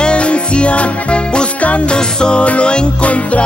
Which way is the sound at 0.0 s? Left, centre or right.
Left.